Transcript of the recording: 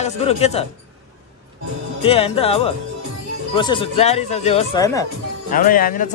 आकाश गुरु के छ? त्यही होइन त, अब प्रोसेस जारी छ जे होस् होइन। हाम्रो यहाँनिर।